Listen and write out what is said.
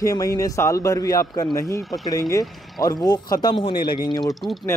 महीने साल भर भी आपका नहीं पकड़ेंगे और वो ख़त्म होने लगेंगे, वो टूटने।